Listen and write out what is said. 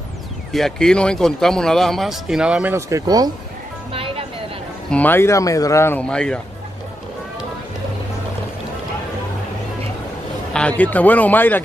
Y aquí nos encontramos nada más y nada menos que con Mayra Medrano. Mayra Medrano, Mayra. Aquí está. Bueno, Mayra,